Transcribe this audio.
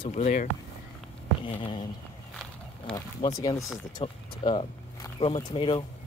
Over there. And once again, this is the Roma tomato.